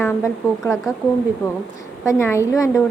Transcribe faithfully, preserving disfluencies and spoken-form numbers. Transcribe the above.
ആമ്പൽ പൂക്കളൊക്കെ കൂമ്പിപ്പോകും. അപ്പം നൈലും എന്റെ കൂടെ.